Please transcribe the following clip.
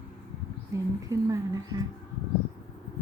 เน้นขึ้นมานะคะ